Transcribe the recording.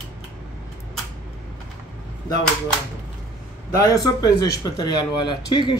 دا وګوره، دا 165 ریال والا، ټیک.